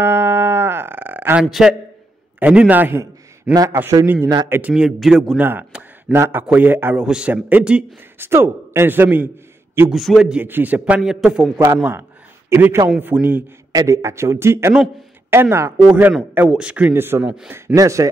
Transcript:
Ankyɛ ɛne n'ahe na asɔre no nyinaa atumi adwiri agu no a na akɔyɛ awerɛhosɛm. Enti still nsɛm yi yɛgu so adi akyiri sɛ paneɛ tɔ fam koraa no a, ɛbɛtwa wo mfoni de akyerɛw. Nti ɛno ɛna wohwɛ no ɛwɔ screen no so no na sɛ.